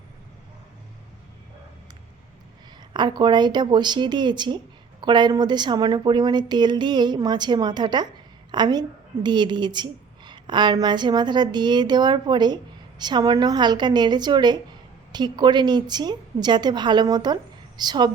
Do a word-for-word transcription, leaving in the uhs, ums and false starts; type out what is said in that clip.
আর কড়াইটা বসিয়ে দিয়েছি। কড়াইয়ের মধ্যে সামান্য পরিমাণে তেল দিয়েই মাছের মাথাটা আমি দিয়ে দিয়েছি। আর মাছের মাথাটা দিয়ে দেওয়ার পরে সামান্য হালকা নেড়ে চড়ে ঠিক করে নিচ্ছি, যাতে ভালো মতন সব।